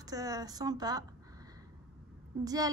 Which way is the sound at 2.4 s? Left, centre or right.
Centre.